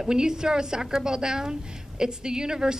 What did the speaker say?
When you throw a soccer ball down, it's the universe.